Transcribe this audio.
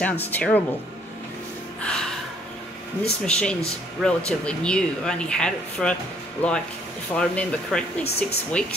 Sounds terrible. And this machine's relatively new. I've only had it for, like, if I remember correctly, 6 weeks.